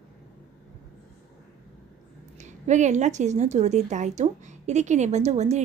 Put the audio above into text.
ಇವಾಗ ಎಲ್ಲ ಚೀಸ್ನು ತುರಿದಿದ್ದಾಯಿತು. ಇದಕ್ಕೇ ಬಂದು ಒಂದು.